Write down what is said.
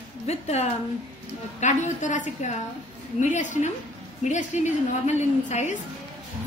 With cardiothoracic mediastinum. Mediastinum is normal in size.